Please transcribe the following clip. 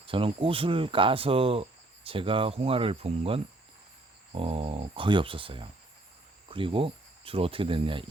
저는 꽃을 까서 제가 홍화를 본 건 거의 없었어요. 그리고 주로 어떻게 됐냐.